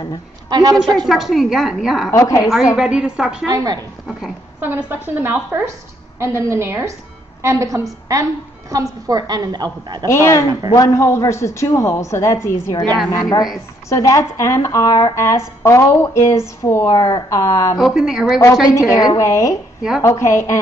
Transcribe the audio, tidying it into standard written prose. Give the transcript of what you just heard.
You can try suctioning again, yeah. Okay. Are you ready to suction? I'm ready. Okay. So I'm going to suction the mouth first, and then the nares. M comes before N in the alphabet. That's and one hole versus two holes, so that's easier to remember. So that's M, R, S. O is for open the airway, which I did. Open the airway. Yep. Okay,